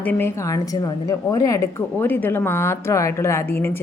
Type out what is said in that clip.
ആദ്യമേ കാണിച്ചെന്ന് പറഞ്ഞാൽ ഒരടുക്ക് ഒരിതൾ മാത്രമായിട്ടുള്ള അധീനം.